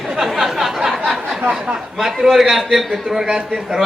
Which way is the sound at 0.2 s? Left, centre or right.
Centre.